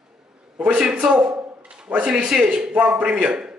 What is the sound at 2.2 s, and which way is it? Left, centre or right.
A man's voice, right.